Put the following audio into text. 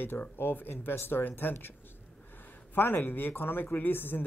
Of investor intentions. Finally, the economic releases in